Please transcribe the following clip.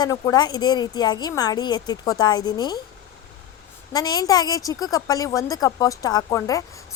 ನಾನು ಕೂಡ ಇದೇ ರೀತಿಯಾಗಿ ಮಾಡಿ ಎತ್ತಿಟ್ಕೋತಾ ಇದ್ದೀನಿ. ನಾನು ಹೇಳ್ದ ಹಾಗೆ ಚಿಕ್ಕ ಕಪ್ಪಲ್ಲಿ ಒಂದು ಕಪ್ಪಷ್ಟು ಹಾಕ್ಕೊಂಡ್ರೆ.